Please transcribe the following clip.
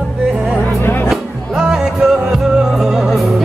Like a love.